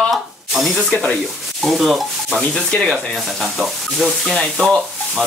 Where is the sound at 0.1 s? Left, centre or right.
Centre.